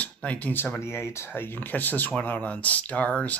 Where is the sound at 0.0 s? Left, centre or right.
Centre.